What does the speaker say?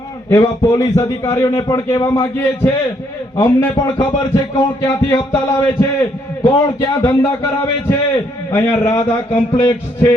એવા પોલીસ અધિકારીઓને પણ કહેવા માંગીએ છીએ, અમને પણ ખબર છે કોણ ક્યાંથી હપ્તા લાવે છે, કોણ ક્યાં ધંધા કરાવે છે. અહીંયા રાધા કોમ્પ્લેક્સ છે.